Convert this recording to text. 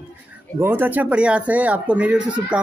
बहुत अच्छा प्रयास है, आपको मेरी ओर से शुभकामनाएं।